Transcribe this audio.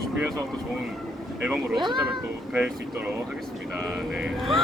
준비해서 또 좋은 앨범으로 찾아뵐 수 있도록 하겠습니다. 네.